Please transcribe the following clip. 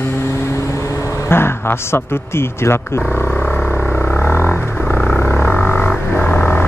Asap tuti jelaka.